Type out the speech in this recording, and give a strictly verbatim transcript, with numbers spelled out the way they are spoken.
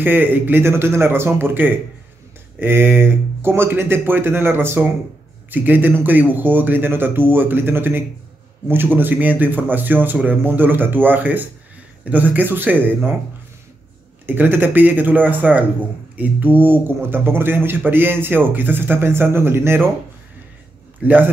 El cliente no tiene la razón, ¿por qué? Eh, ¿cómo el cliente puede tener la razón si el cliente nunca dibujó, el cliente no tatúa, el cliente no tiene mucho conocimiento, información sobre el mundo de los tatuajes? Entonces, ¿qué sucede, no? El cliente te pide que tú le hagas algo y tú, como tampoco no tienes mucha experiencia o quizás estás pensando en el dinero, le haces